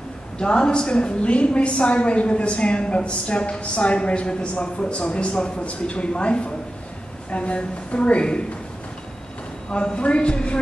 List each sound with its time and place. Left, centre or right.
0.4 s a woman's voice: left
9.7 s a woman's voice: left